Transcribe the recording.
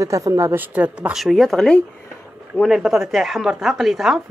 درتها في النار باش تطبخ شوية تغلي، وأنا البطاطا تاعي حمرتها قليتها.